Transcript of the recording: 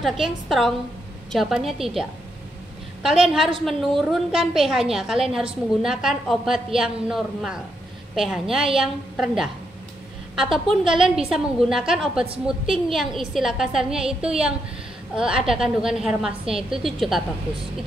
Yang strong? Jawabannya tidak. Kalian harus menurunkan pH-nya, kalian harus menggunakan obat yang normal, pH-nya yang rendah. Ataupun kalian bisa menggunakan obat smoothing yang istilah kasarnya itu yang ada kandungan hermasnya itu juga bagus. Itu.